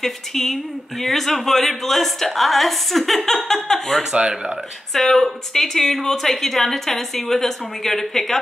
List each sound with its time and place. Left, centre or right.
0.0 s a woman's voice: centre
4.1 s speech: right
4.9 s a woman's voice: centre